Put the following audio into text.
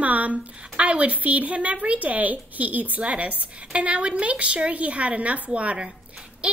Mom, I would feed him every day, he eats lettuce, and I would make sure he had enough water.